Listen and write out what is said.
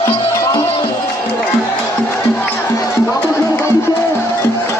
মানুষের গতিতে।